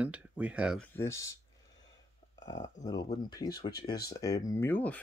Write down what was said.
And we have this little wooden piece, which is a mule.